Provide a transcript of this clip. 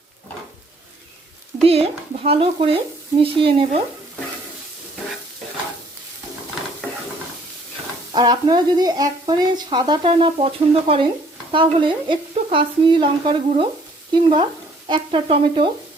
দিয়ে ভালো করে মিশিয়ে নেব। আর আপনারা যদি একবারে সাদাটা না পছন্দ করেন তাহলে একটু কাশ্মীরি লঙ্কার গুঁড়ো কিংবা একটা টমেটো।